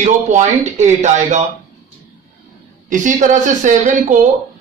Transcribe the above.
0.8 आएगा। इसी तरह से 7 को